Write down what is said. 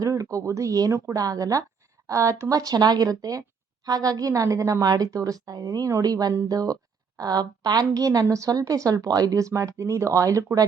ಇಟ್ಕೋಬೋದು, ಏನೂ ಕೂಡ ಆಗಲ್ಲ, ತುಂಬ ಚೆನ್ನಾಗಿರುತ್ತೆ. ಹಾಗಾಗಿ ನಾನು ಇದನ್ನು ಮಾಡಿ ತೋರಿಸ್ತಾ ಇದ್ದೀನಿ. ನೋಡಿ, ಒಂದು ಪ್ಯಾನ್ಗೆ ನಾನು ಸ್ವಲ್ಪ ಸ್ವಲ್ಪ ಆಯಿಲ್ ಯೂಸ್ ಮಾಡ್ತೀನಿ. ಇದು ಆಯಿಲು ಕೂಡ.